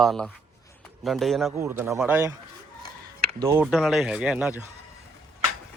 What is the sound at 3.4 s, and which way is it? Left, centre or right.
A man's voice, centre.